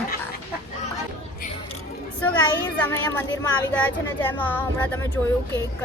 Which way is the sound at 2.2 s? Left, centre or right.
Centre.